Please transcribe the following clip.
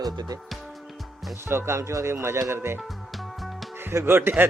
होते ते. आणि श्लोक आमची वगैरे मजा करते गोट्या.